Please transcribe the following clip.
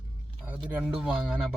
അത് രണ്ടും വാങ്ങാനാ.